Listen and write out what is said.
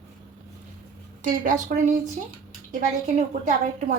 তেল ব্রাশ করে নিয়েছি। এবার এখানে উপরতে আবার একটু।